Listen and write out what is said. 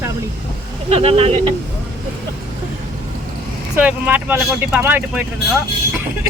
Family அதான் நாங்கள். So இப்போ மாட்டு பாலை கொட்டி இப்போ அம்மா வீட்டு போயிட்டு இருக்கிறோம்.